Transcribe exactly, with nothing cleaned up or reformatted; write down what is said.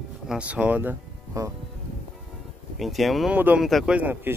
As rodas, ó. Penteamos, não mudou muita coisa, né? Porque